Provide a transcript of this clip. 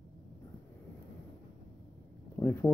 24.